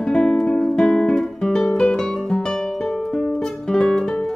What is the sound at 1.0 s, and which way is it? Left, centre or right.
Guitar, centre.